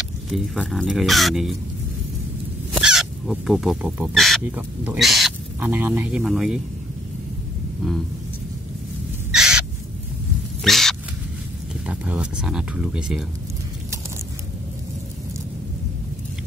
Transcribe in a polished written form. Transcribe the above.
Iki warnane kaya ngene iki. Opo opo opo opo. Iki kok entuke kok aneh-aneh iki manuk iki. Oke, kita bawa ke sana dulu guys ya.